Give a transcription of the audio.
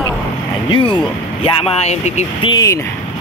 A new Yamaha MT-15.